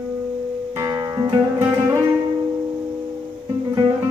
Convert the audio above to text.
(no speech)